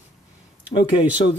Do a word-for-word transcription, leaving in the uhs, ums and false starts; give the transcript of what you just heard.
Okay, so